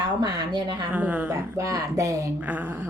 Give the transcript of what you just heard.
ามาเนี่ยนะคะมือแบบว่าแดง อ่า